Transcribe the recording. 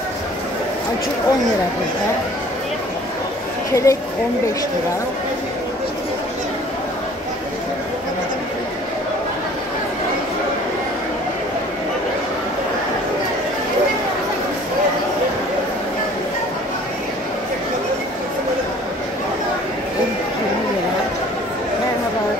Acur 10 lira burada. Kelek 15 lira. Erik 20 lira. Merhaba.